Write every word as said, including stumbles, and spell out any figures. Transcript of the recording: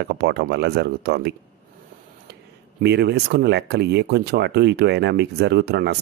పోవటం వల్ల జరుగుతోంది. మీరు వేసుకున్న లెక్కలు ఏ కొంచెం అటు ఇటు అయినా మీకు జరుగుతున్న నష్టం.